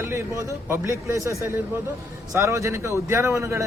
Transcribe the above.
ಇರ್ಬೋದು, public places ಅಲ್ಲಿ ಇರ್ಬೋದು, ಸಾರ್ವಜನಿಕ ಉದ್ಯಾನವನಗಳಲ್ಲಿ.